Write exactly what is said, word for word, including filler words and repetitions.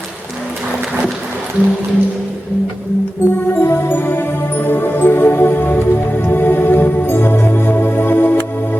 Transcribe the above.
(no speech)